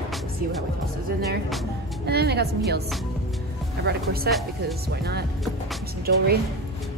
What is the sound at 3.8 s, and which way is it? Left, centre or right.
Speech, right.